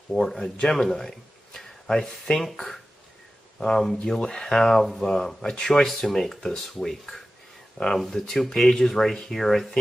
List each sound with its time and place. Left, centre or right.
0.1 s speech: centre